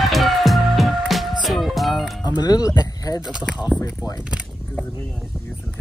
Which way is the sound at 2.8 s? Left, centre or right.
Left.